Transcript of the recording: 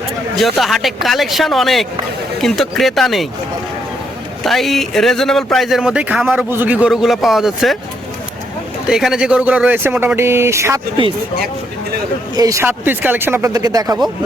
যেহেতু হাটে কালেকশন অনেক কিন্তু ক্রেতা নেই, তাই রিজনেবল প্রাইসের মধ্যেই খামার উপযোগী গরুগুলো পাওয়া যাচ্ছে। তো এখানে যে গরুগুলো রয়েছে মোটামুটি 7 পিস, এই 7 পিস কালেকশন আপনাদেরকে দেখাবো।